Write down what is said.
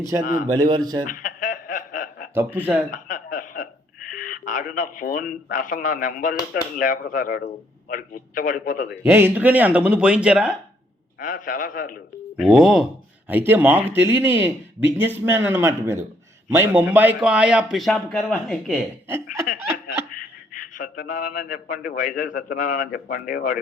Sir మీరు బలివారు sir, తప్పు sir. ఆడు నా ఫోన్ అసలు నా నెంబర్ చూస్తే ఆడు లేపడు సార్. వాడికి ఉచ్చ పడిపోతుంది. ఎందుకని అంతకుముందు పోయించారా? చాలా సార్లు. ఓ, అయితే మాకు తెలియని బిజినెస్ మ్యాన్ అన్నమాట మీరు. మై ముంబైకో ఆయా పిషాబ్ కర్వానేకే. సత్యనారాయణ అని చెప్పండి, వైజాగ్ సత్యనారాయణ అని చెప్పండి. వాడి.